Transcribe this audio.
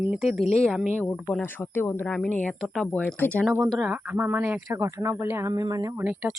এমনিতে দিলেই আমি উঠবো না। সত্যি বন্ধুরা, আমি না এতটা ভয় পাই। জানো বন্ধুরা, আমার মানে একটা ঘটনা বলে আমি মানে অনেকটা।